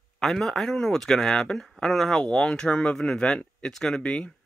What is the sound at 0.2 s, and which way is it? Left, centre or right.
Speech, centre.